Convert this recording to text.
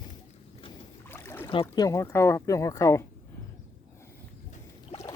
ครับเพียงหัวเข่าครับเพียงหัวเข่า